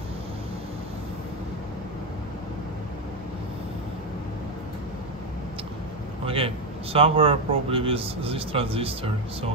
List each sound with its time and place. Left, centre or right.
6.2 s speech: centre